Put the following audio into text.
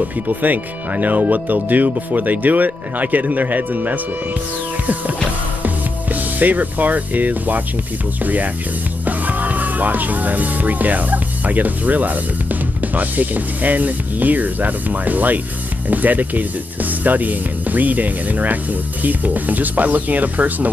What people think. I know what they'll do before they do it, and I get in their heads and mess with them. The favorite part is watching people's reactions, watching them freak out. I get a thrill out of it. I've taken 10 years out of my life and dedicated it to studying and reading and interacting with people. And just by looking at a person, the